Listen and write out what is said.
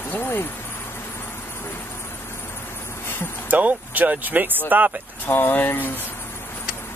Does it weigh 3? Don't judge me. Stop it. Times.